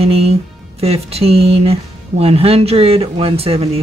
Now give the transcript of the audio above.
20, 15, 100, 175,